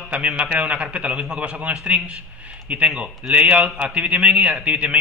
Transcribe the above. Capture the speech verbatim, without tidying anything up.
También me ha creado una carpeta, lo mismo que pasó con strings, y tengo layout, activity main y activity main.